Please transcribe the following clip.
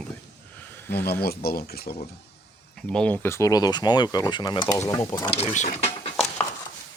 Ну, на мост баллон кислорода. Балон кислорода вшмалив, короче, на метал зламав, потім та і все.